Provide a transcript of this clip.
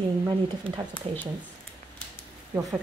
Seeing many different types of patients, you'll figure.